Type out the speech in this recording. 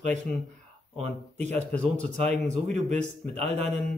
Sprechen und dich als Person zu zeigen, so wie du bist, mit all deinen